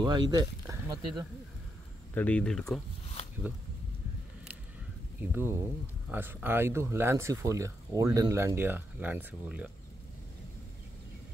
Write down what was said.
ಇದೆ. ಮತ್ತಿದು ತಡಿ, ಇದು ಹಿಡ್ಕೊ. ಇದು ಇದು ಲ್ಯಾನ್ಸಿಫೋಲಿಯಾ, ಓಲ್ಡನ್ ಲ್ಯಾಂಡಿಯಾ ಲ್ಯಾನ್ಸಿಫೋಲಿಯಾ.